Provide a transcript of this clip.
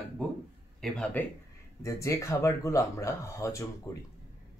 রাখবো এভাবে যে যে খাবারগুলো আমরা হজম করি।